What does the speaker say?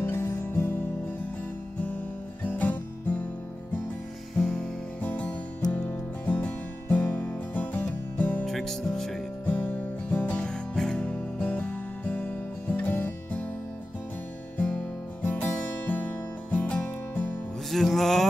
Tricks of the trade. Was it love?